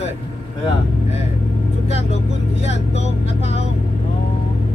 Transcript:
对啊。哎，出港就滚铁仔刀，爱拍风。哦。